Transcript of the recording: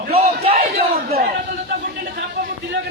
জবাব চাই, জবাব দাও। রতন দত্ত ভোট দিলে।